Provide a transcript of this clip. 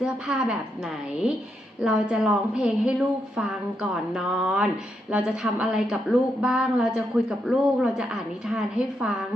สื้อผ้าแบบไหน เราจะร้องเพลงให้ลูกฟังก่อนนอน เราจะทำอะไรกับลูกบ้าง เราจะคุยกับลูก เราจะอ่านนิทานให้ฟัง